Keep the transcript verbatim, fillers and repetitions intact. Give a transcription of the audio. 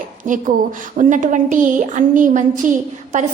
నీకు ఉన్నటువంటి అన్ని మంచి పరిస్థితులు.